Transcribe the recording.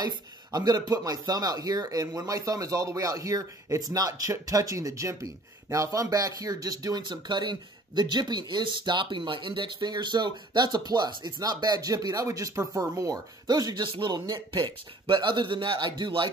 I'm going to put my thumb out here, and when my thumb is all the way out here, it's not touching the jimping. Now, if I'm back here just doing some cutting, the jimping is stopping my index finger, so that's a plus. It's not bad jimping. I would just prefer more. Those are just little nitpicks. But other than that, I do like